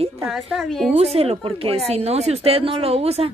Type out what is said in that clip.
Va, está bien, úselo, porque si no, si usted no lo usa.